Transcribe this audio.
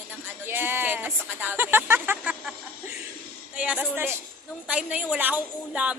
Ng ano, chicken, napakadami. Kaya sulit. Nung time na yun, wala akong ulam.